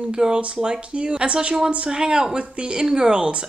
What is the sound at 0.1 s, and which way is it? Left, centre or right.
Speech, right.